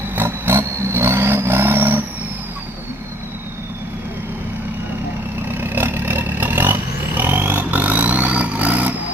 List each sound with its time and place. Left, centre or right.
0.2 s vehicle: right
5.5 s vehicle: right